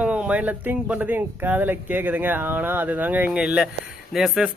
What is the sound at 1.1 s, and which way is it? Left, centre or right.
Speech, right.